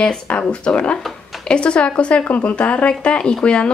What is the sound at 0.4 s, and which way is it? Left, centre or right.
Speech, left.